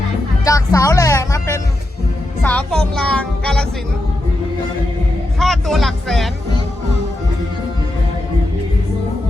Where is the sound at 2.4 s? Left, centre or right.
Centre.